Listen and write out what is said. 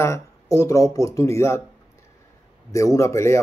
Otra oportunidad de una pelea.